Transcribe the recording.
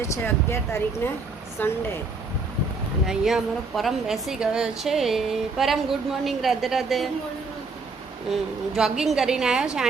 છે 11 તારીખને સન્ડે અને અહીંયા અમારો પરમ બેસી ગયો છે. પરમ, good morning, Radhe Radhe. Jogging કરીને આવ્યો છે.